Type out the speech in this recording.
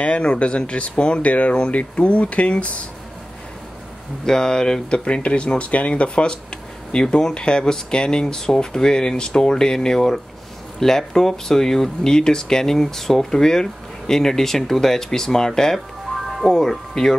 Or doesn't respond. There are only two things the printer is not scanning. The first, you don't have a scanning software installed in your laptop, so you need a scanning software in addition to the HP Smart app, or your